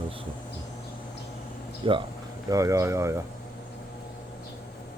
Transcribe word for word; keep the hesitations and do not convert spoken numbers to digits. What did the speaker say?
야, 야, 야, 야, 야.